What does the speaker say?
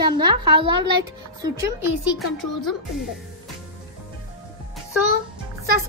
Camera, Hazard light സ്വിച്ചും AC കൺട്രോൾസും ഉണ്ട്. So.